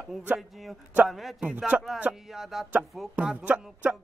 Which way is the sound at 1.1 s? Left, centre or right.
Centre.